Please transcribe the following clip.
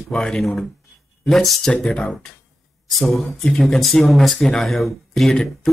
Require in Odoo. Let's check that out. So if you can see on my screen, I have created two